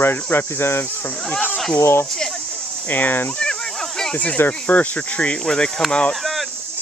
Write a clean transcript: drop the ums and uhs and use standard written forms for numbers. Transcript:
Representatives from each school, and this is their first retreat where they come out.